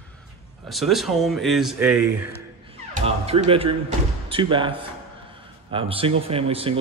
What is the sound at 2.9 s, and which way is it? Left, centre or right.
Speech, centre.